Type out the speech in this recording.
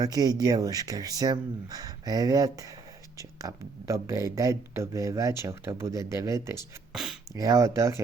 Окей, девушки, всем привет. Чи там добрий день, добрий вечір, хто буде дивитись. Я отак.